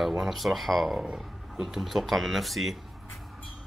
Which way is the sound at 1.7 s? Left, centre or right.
Centre.